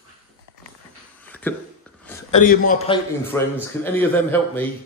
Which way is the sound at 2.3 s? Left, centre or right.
Left.